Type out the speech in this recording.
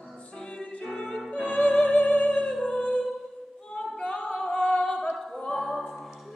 Si je t'aime, prends garde à toi.